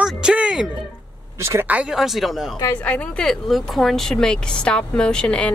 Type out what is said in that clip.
13! Just kidding. I honestly don't know. Guys, I think that Luke Korn should make stop motion